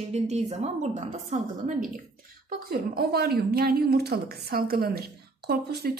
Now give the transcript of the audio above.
Çevrildiği zaman buradan da salgılanabiliyor. Bakıyorum, ovaryum yani yumurtalık salgılanır. Korpus.